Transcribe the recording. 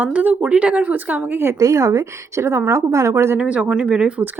অন্তত 20 টাকার ফুচকা আমাকে খেতেই হবে, সেটা তোমরাও খুব ভালো করে জানো। আমি যখনই বেরোই ফুচকা।